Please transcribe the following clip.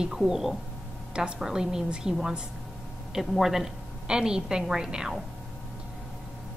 Cool. Desperately means he wants it more than anything right now.